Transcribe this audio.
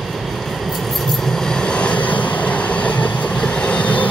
(no speech)